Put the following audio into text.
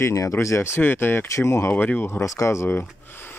Друзья, все это я к чему говорю, рассказываю.